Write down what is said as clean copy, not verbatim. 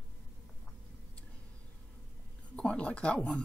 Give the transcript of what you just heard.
Quite like that one.